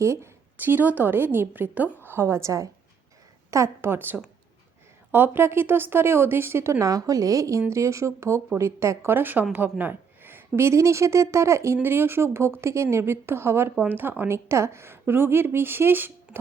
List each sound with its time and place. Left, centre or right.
0.0 s speech: right
0.5 s a woman's voice: right